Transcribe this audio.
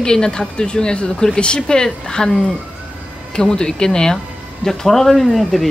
여기 있는 닭들 중에서도 그렇게 실패한 경우도 있겠네요. 이제 돌아다니는 애들이.